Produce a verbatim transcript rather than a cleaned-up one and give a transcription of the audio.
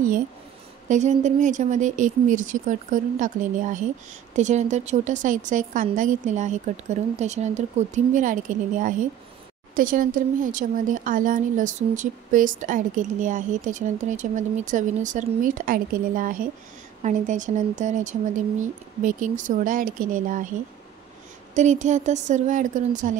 आहे. त्याच्यानंतर मी ह्याच्यामध्ये एक मिरची कट करून टाकलेली आहे. त्याच्यानंतर छोट्या साईजचा एक कांदा घेतलेला आहे कट करून. त्याच्यानंतर कोथिंबीर ॲड केलेली आहे. त्याच्यानंतर मी ह्याच्यामध्ये आलं आणि लसूणची पेस्ट ॲड केलेली आहे. त्याच्यानंतर ह्याच्यामध्ये मी चवीनुसार मीठ ॲड केलेलं आहे आणि त्याच्यानंतर ह्याच्यामध्ये मी बेकिंग सोडा ॲड केलेला आहे. तर इथे आता सर्व ॲड करून झाले.